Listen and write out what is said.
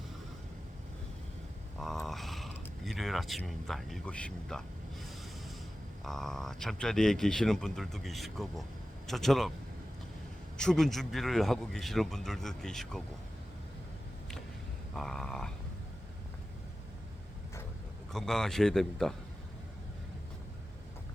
아, 일요일 아침입니다. 7시입니다. 아, 잠자리에 계시는 분들도 계실 거고, 저처럼 출근 준비를 하고 계시는 분들도 계실 거고, 아, 건강하셔야 됩니다.